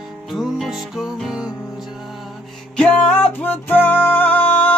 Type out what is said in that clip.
तू मुझको मिल जाए, क्या पता।